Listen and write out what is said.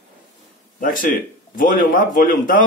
Εντάξει, volume up, volume down.